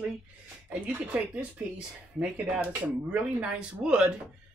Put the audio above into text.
And you can take this piece, make it out of some really nice wood.